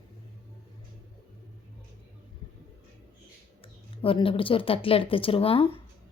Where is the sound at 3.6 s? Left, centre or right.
Centre.